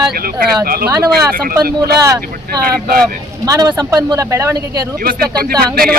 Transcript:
ಮಾನವ ಸಂಪನ್ಮೂಲ ಬೆಳವಣಿಗೆಗೆ ರೂಪಿಸ್ತಕ್ಕಂಥ.